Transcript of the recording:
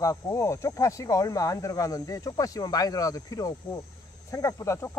갖고 쪽파씨가 얼마 안 들어가는데 쪽파씨만 많이 들어가도 필요 없고 생각보다 쪽파.